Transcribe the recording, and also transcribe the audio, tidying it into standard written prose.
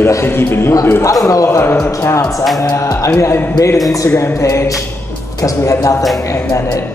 I think even you were doing that. I don't know if that really counts. I mean, I made an Instagram page because we had nothing, and then it